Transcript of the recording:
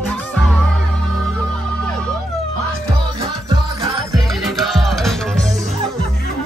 Hot dog, hot dog, hot diggity dog.